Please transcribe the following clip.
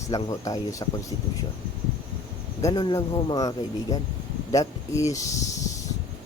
Lang ho tayo sa Constitution. Ganun lang ho, mga kaibigan. That is